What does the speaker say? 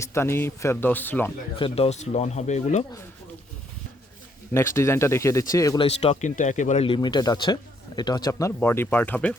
Pakistani Ferdous loan, Ferdous loan হবে এগুলো। Next ডিজাইনটা দেখিয়ে দিচ্ছি। এগুলো স্টক কিন্তু একেবারে লিমিটেড আছে। এটা হচ্ছে আপনার বডি পার্ট হবে।